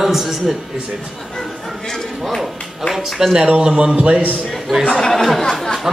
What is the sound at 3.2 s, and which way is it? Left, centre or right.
Speech, centre.